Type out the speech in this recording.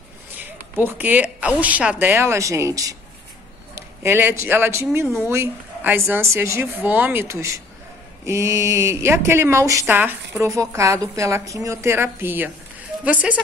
Porque o chá dela, gente, ela diminui as ânsias de vômitos e aquele mal-estar provocado pela quimioterapia. Vocês